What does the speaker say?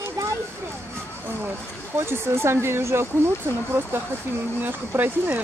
Вот. Хочется на самом деле уже окунуться, но просто хотим немножко пройти, наверное.